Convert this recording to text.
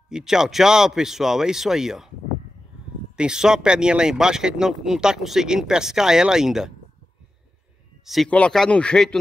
E tchau, tchau, pessoal. É isso aí, ó. Tem só a pedrinha lá embaixo que a gente não tá conseguindo pescar ela ainda. Se colocar num jeito.